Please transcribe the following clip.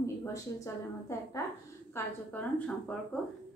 নির্ভরশীল চলের মধ্যে একটা কার্যকারণ সম্পর্ক।